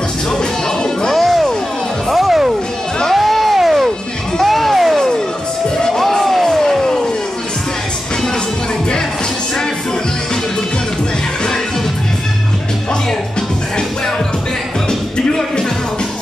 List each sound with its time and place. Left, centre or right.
1.1 s music: centre
3.1 s music: centre
4.4 s music: centre
4.9 s music: centre
14.9 s music: left